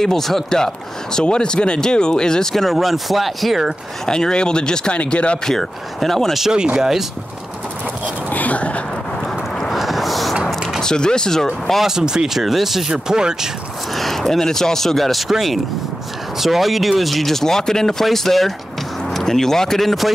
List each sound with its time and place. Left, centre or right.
0.0 s speech: centre
1.1 s speech: centre
2.5 s speech: centre
4.0 s speech: centre
5.4 s speech: centre
6.5 s speech: centre
8.3 s a sound: left
9.7 s boat: centre
10.8 s speech: centre
11.8 s speech: centre
12.9 s speech: centre
13.9 s speech: centre